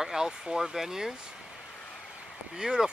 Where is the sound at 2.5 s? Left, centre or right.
Centre.